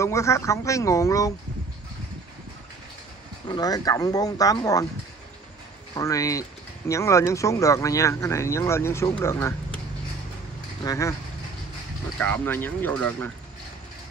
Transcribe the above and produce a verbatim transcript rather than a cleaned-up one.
Luôn quý khách, không thấy nguồn luôn. Nó để cộng bốn tám vôn. Con này nhấn lên nhấn xuống được nè nha, cái này nhấn lên nhấn xuống được nè. Nè ha. Nó cộm này nhấn vô được nè.